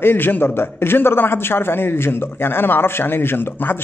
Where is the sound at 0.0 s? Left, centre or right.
Left.